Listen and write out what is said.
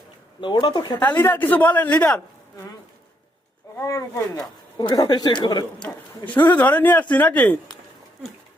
না, ওটা তো খেতে। হ্যাঁ লিডার, কিছু বলেন লিডার। ওখানে এসে করে। শুধু ধরে নিয়ে আসছি নাকি?